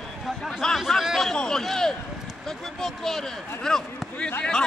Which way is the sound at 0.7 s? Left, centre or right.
Centre.